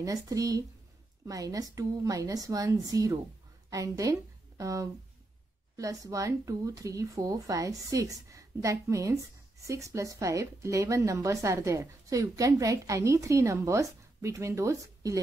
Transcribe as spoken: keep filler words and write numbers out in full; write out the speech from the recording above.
Minus three, minus two, minus one, zero, and then uh, plus one, two, three, four, five, six. That means six plus five, eleven numbers are there. So you can write any three numbers between those eleven.